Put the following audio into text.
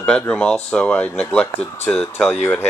The bedroom also, I neglected to tell you, it